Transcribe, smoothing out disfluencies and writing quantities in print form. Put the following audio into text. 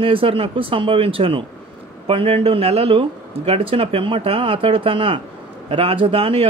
నెబుకద్నెజరునకు సంభవించెను. 12 నెలలు గడిచిన పిమ్మట అతడు తన రాజధాని.